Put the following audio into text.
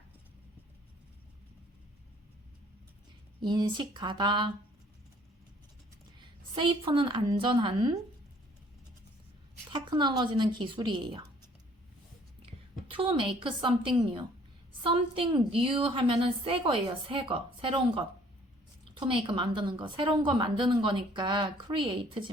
인식하다. Safe는 안전한, technology는 기술이에요. To make something new. Something new 하면은 새 거예요. 새 거. 새로운 것. To make 만드는 거. 새로운 거 만드는 거니까 create지.